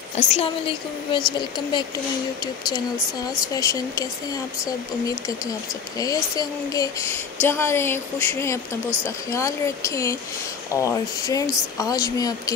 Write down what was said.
अस्सलाम वालेकुम viewers, welcome back to my YouTube channel Sara's Fashion. कैसे हैं आप सब? उम्मीद करती हूँ आप सब खैरियत से होंगे। जहाँ रहें खुश रहें, अपना बहुत सा ख्याल रखें। और फ्रेंड्स, आज मैं आपके